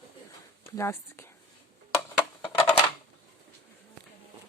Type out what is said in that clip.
Plastik.